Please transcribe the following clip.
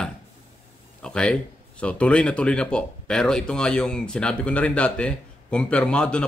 Okay? So tuloy na tuloy na po. Pero ito nga yung sinabi ko na rin dati, kumpirmado na.